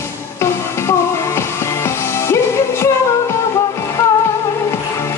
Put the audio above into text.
You can travel the world.